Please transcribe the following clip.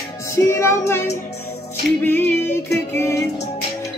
She don't play, she be cooking.